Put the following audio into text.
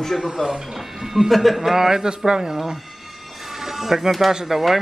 Už je to tam. No, je to správně, no. Tak Natáša, давай.